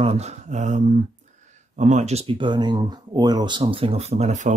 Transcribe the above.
Run. I might just be burning oil or something off the manifold.